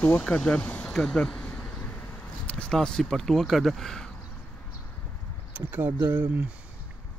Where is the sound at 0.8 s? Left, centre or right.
Centre.